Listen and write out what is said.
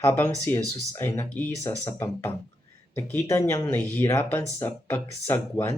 Habang si Jesus ay nag-iisa sa pampang, nakita niyang nahihirapan sa pagsagwan.